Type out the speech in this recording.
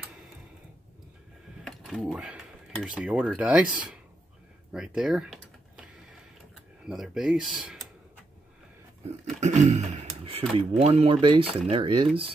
Ooh, here's the order dice right there. Another base. There should be one more base, and there is.